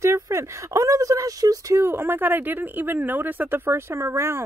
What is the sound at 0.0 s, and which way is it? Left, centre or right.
Speech, right.